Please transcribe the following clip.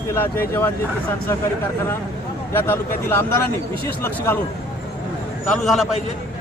असलेला जय जवान जय किसान सहकारी कारखाना या तालुक्यातील आमदारांनी विशेष लक्ष घालून चालू झाला पाहिजे.